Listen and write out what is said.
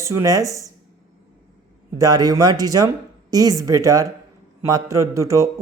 Soon as the rheumatism is better, মাত্র দুটো।